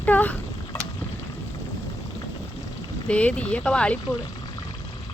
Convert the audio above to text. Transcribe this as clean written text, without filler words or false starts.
ദേ തീയൊക്കെ വാളിപ്പോണ്.